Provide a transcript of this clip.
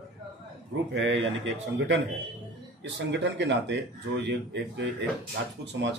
Group है, यानी कि एक संगठन है, इस संगठन के नाते जो ये एक राजपूत समाज।